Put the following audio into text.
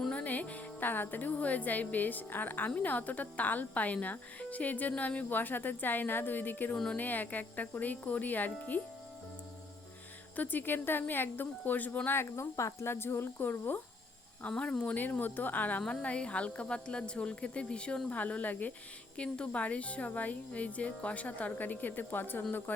উনুনে তাড়াতাড়িও হয়ে যায় বেশ। আর আমি না অতটা তাল পাই না, সেই জন্য আমি বসাতে চাই না, দুই দিকের উনুনে এক একটা করেই করি আর কি। তো চিকেনটা আমি একদম কষবো না, একদম পাতলা ঝোল করব আমার মনের মতো। আর আমার না এই হালকা পাতলা ঝোল খেতে ভীষণ ভালো লাগে, কিন্তু বাড়ির সবাই এই যে কষা তরকারি খেতে পছন্দ করে।